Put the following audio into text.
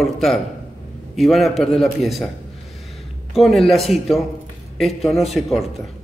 Cortar y van a perder la pieza. Con el lacito esto no se corta.